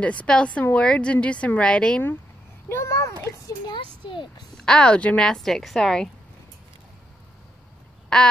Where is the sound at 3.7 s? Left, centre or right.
Left.